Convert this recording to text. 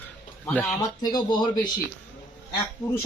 মানে আমার থেকেও বহর বেশি এক পুরুষ।